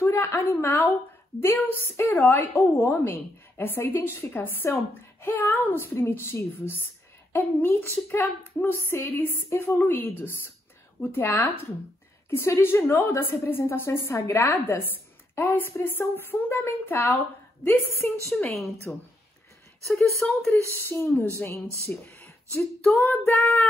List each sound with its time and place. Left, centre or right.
0.0 s a sound: left
1.4 s a woman's voice: left
18.5 s a woman's voice: centre
20.5 s a woman's voice: left
22.5 s female singing: centre
23.0 s a woman's voice: left